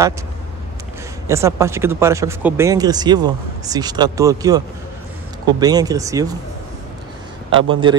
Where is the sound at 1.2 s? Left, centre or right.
Centre.